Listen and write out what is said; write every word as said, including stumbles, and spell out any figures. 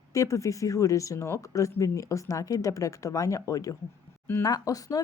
Типові фігури жінок, розмірні ознаки для проєктування одягу. На основі.